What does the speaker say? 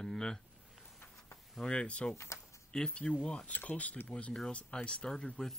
Okay, so if you watch closely, boys and girls, I started with